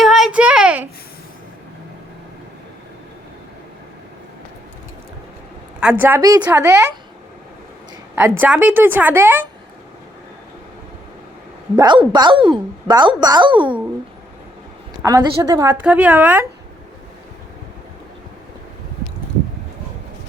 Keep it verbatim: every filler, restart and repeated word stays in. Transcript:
হয়েছে? আর যাবি ছাদে? আর যাবি তুই ছাদে? বাউ বাউ বাউ বাউ, আমাদের সাথে ভাত খাবি আবার?